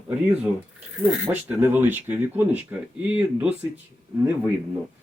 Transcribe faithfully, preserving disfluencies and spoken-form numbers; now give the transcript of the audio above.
Різу, ну, бачите, невеличке віконечко і досить не видно.